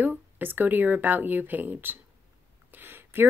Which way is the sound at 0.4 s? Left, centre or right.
Right.